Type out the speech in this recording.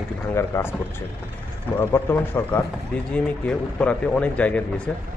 ভাঙ্গার কাজ করছে। বর্তমান সরকার বিজিএমইএকে উত্তরাতে অনেক জায়গা দিয়েছে।